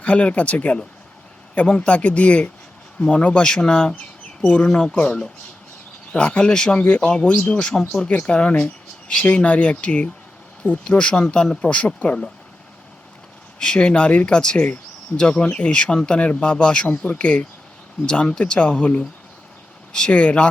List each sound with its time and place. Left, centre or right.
0.0 s speech: left
5.0 s speech: centre
8.1 s speech: left
13.6 s speech: centre